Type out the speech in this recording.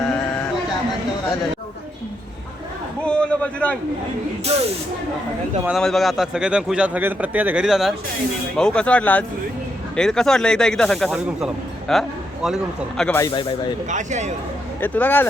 बोल बजरंग. सगळ्यांच्या मनामध्ये बघा, आता सगळेजण खुश आहेत, सगळेजण प्रत्येकाच्या घरी जाणार. भाऊ, कसं वाटलं आज? हे कसं वाटलं? एकदा एकदा सांग, कसं? हा. अगं बाई बाई बाई बाई, ए तुला काय आलं?